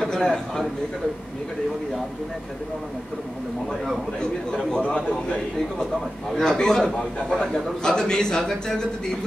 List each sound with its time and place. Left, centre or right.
0.2 s a man's voice: centre
4.2 s a man's voice: centre
4.8 s a man's voice: left
6.4 s a man's voice: centre